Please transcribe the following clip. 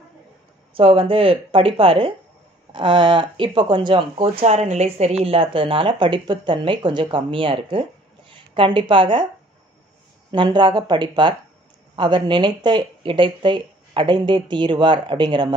So வந்து படிப்பார். இப்போ கொஞ்சம் கோச்சார நிலை சரியில்லாததுனால படிப்புத்தன்மை கொஞ்சம் கம்மியாக இருக்குது. கண்டிப்பாக நன்றாக படிப்பார். அவர் நினைத்த இடத்தை அடைந்தே தீருவார் அப்படிங்கிற மாதிரி.